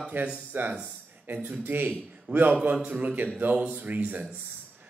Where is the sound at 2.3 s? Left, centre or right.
Centre.